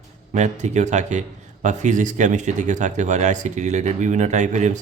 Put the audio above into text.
Math থেকেও থাকে বা ফিজিক্স, কেমিস্ট্রি থেকেও থাকতে পারে, আইসিটি রিলেটেড বিভিন্ন টাইপের।